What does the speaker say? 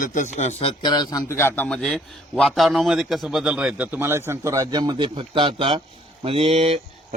तर शेतकऱ्याला सांगतो की आता म्हणजे वातावरणामध्ये कसं बदल राहील, तर तुम्हाला सांगतो, राज्यामध्ये फक्त आता म्हणजे.